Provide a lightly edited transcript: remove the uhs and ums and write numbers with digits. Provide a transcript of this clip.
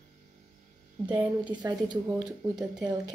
Then we decided to go with the tail.